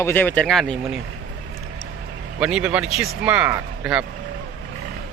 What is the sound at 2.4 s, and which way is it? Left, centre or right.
Speech, centre.